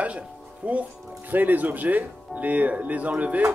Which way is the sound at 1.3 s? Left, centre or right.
Right.